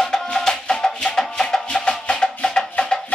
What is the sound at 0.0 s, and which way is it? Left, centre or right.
Music, centre.